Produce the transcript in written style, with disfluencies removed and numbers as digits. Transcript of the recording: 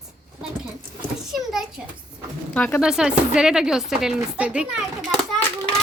Bakın. Şimdi açıyoruz. Arkadaşlar, sizlere de gösterelim istedik. Bakın arkadaşlar, bunlar.